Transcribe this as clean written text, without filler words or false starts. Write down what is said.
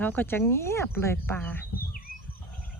เขาก็จะเงียบเลยป่า